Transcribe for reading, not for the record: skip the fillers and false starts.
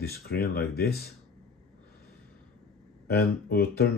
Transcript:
The screen like this, and we'll turn